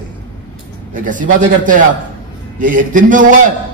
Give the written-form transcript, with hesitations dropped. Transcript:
ये कैसी बातें करते हैं आप? ये एक दिन में हुआ है?